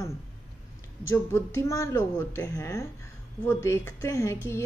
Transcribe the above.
जो बुद्धिमान लोग होते हैं वो देखते हैं कि ये।